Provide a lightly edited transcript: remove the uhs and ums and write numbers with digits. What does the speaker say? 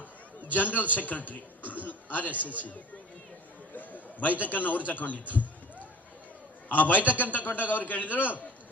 General secretary RSS. ಬೈಠಕನ್ನು ಅವರು ತಗೊಂಡಿದ್ರು. ಆ ಬೈಠಕನ್ನು ತಗೊಂಡಾಗ ಅವ್ರು ಕೇಳಿದರು.